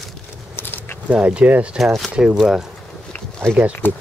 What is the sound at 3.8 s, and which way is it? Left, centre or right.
Speech, left.